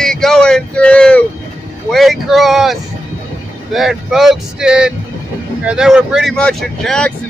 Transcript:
Going through Waycross, then Folkston, and then we're pretty much in Jackson.